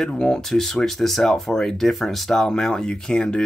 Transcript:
Want to switch this out for a different style mount, you can do